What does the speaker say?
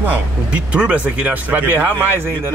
Não. Um biturbo essa aqui, né? Acho que vai berrar mais ainda, né?